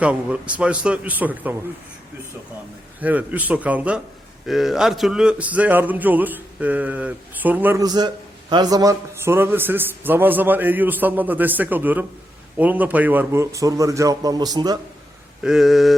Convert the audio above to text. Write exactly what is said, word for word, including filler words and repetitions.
Mı? İsmail Usta üst sokakta mı? Üst, üst sokağındayım. Evet, üst sokağında. Ee, her türlü size yardımcı olur. Ee, sorularınızı her zaman sorabilirsiniz. Zaman zaman Engin Ustam'dan da destek alıyorum. Onun da payı var bu soruların cevaplanmasında. Ee,